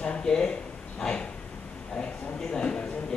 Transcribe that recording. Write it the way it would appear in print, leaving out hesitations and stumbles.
Sáng chế này. Đấy, sáng chế này là sáng chế.